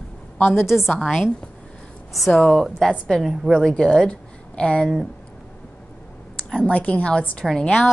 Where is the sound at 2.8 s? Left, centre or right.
Centre.